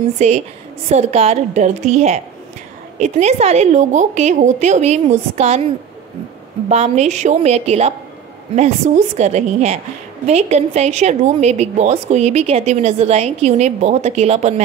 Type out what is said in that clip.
उनसे सरकार डरती है। इतने सारे लोगों के होते हुए मुस्कान बामने शो में अकेला महसूस कर रही हैं। वे कन्फेशन रूम में बिग बॉस को ये भी कहते हुए नजर आए कि उन्हें बहुत अकेलापन।